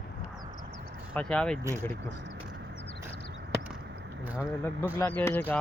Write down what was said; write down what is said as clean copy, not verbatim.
પાછી આવે જ નહીં ઘડીકમાં. અને હવે લગભગ લાગે છે કે.